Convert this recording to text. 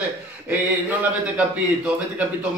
Non avete capito, avete capito.